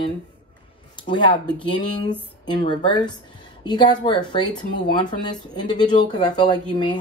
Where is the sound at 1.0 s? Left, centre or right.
Left.